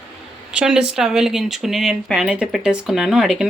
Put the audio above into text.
చూడండి, స్టవ్ వెలిగించుకుని నేను ప్యాన్ అయితే పెట్టేసుకున్నాను. అడిగిన.